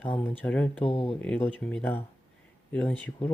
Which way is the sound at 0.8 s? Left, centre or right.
Left.